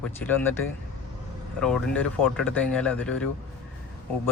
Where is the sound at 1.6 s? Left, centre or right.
Centre.